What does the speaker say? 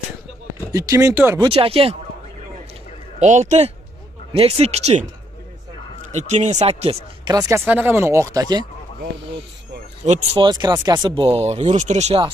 2004 buchi aka? 6. Nexia 2 2008. Kraskasi qanaqa buni oqda aka? 30% kraskasi bor. Yurish turishi yaxshi.